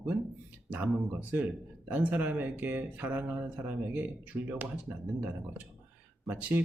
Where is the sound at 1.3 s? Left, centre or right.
Right.